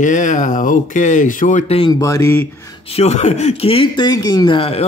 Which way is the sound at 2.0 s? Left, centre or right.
Centre.